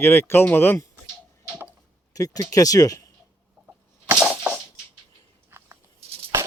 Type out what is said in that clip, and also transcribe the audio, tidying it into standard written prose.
Gerek kalmadan tık tık kesiyor.